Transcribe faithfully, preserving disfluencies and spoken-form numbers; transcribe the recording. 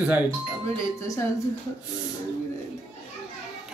Side.